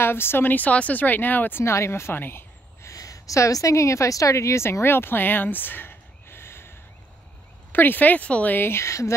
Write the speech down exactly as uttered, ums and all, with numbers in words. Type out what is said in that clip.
Have so many sauces right now, it's not even funny. So I was thinking if I started using real plans pretty faithfully,